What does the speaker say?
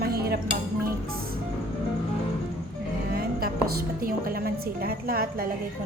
Mahirap mag-mix. Ayan. Tapos pati yung kalamansi, lahat-lahat lalagay ko.